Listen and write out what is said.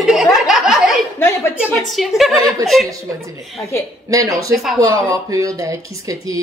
Non, il n'y a pas de chien. Il n'y a pas de chien. Ouais, il n'y a pas de chien, je vais dire. OK. Mais non, juste pas avoir peur d'être qui ce que t'es.